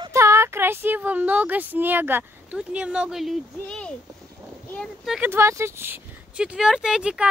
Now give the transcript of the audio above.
Так красиво, много снега. Тут немного людей. И это только 24 декабря.